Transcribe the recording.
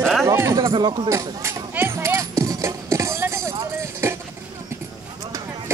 Lock খুলতে গেছে, lock খুলতে গেছে।